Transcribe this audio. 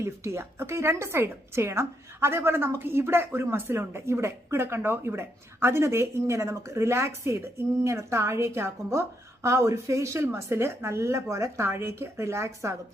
Lift ചെയ്യുക. Okay, രണ്ട് സൈഡും ചെയ്യണം. അതേപോലെ നമുക്ക് ഇവിടെ ഒരു മസിലുണ്ട്, ഇവിടെ കണ്ടോ, ഇവിടെ അതിനതേ ഇങ്ങനെ നമുക്ക് റിലാക്സ് ചെയ്ത് ഇങ്ങനെ താഴേക്കാക്കുമ്പോൾ ആ ഒരു ഫേഷ്യൽ മസിൽ നല്ല പോലെ താഴേക്ക് റിലാക്സ് ആകും.